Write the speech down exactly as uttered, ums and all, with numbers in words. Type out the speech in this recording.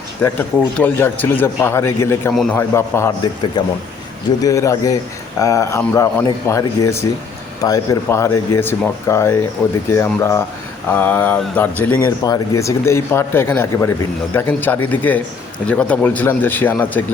তো একটা কৌতূহল জাগছিল যে পাহাড়ে গেলে কেমন হয় বা পাহাড় দেখতে কেমন। যদিও এর আগে আমরা অনেক পাহাড়ে গিয়েছি, তায়েফের পাহাড়ে গিয়েছি, মক্কায়, ওদিকে আমরা দার্জিলিংয়ের পাহাড়ে গিয়েছি, কিন্তু এই পাহাড়টা এখানে একেবারে ভিন্ন। দেখেন চারিদিকে যে কথা বলছিলাম যে শিয়ানা চেকলে।